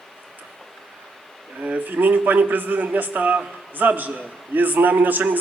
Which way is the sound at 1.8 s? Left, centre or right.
Right.